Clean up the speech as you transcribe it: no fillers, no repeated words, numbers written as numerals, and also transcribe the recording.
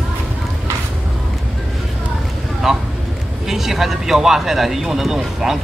喏，根系还是比较哇塞的，用的这种黄。